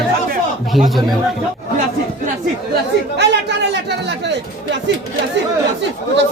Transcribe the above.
ভিড় জমে ওঠে।